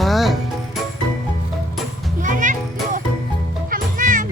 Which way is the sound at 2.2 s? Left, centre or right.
Right.